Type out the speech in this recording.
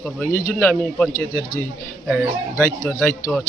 করবো। এই জন্য আমি পঞ্চায়েতের যে দায়িত্ব।